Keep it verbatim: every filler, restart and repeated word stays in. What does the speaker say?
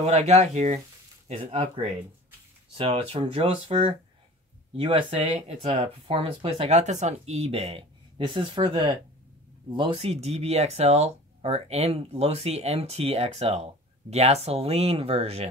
What I got here is an upgrade. So it's from Josepher U S A. It's a performance place. I got this on eBay. This is for the Losi D B X L or M Losi M T X L gasoline version.